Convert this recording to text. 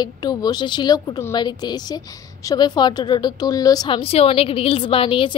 একটু বসেছিল কুটুম বাড়িতে এসে, সবাই ফটো টটো তুললো। শামসি অনেক রিলস বানিয়েছে।